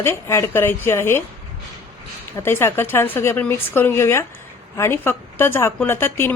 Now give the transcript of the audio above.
Add करायची आहे. आता ही साखर छान सगळी आपण मिक्स करून घेऊया आणि फक्त झाकून आता 3.